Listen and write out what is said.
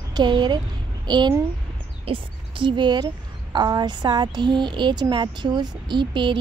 Kerr, N Squier और साथ ही H Matthews, E Perry.